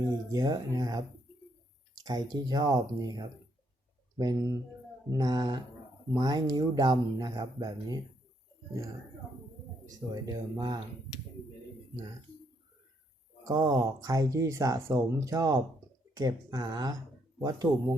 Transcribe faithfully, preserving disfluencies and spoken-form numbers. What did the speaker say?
มีเยอะนะครับ ใครที่ชอบนี่ครับ เป็นนาไม้งิ้วดำนะครับ แบบนี้ นะ สวยเดิมมาก นะ ก็ใครที่สะสมชอบเก็บหาวัตถุมง